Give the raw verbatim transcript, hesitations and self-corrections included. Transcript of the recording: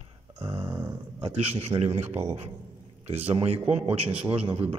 От лишних наливных полов. То есть за маяком очень сложно выбраться.